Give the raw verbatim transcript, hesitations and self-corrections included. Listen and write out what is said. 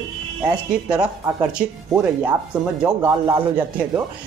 ऐश की तरफ आकर्षित हो रही है। आप समझ जाओ, गाल लाल हो जाते हैं तो।